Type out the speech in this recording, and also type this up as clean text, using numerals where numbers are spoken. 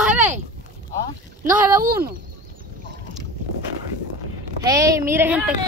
Se ve? ¿Ah? No se ve uno. Hey, mire, gente.